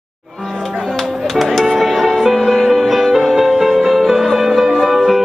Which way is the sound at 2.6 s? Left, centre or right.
Centre.